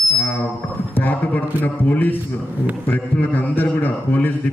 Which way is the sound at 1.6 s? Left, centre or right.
Left.